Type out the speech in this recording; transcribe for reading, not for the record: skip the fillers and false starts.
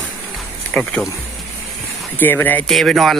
ท่านผู้ชม เจไปไหนเจไปนอน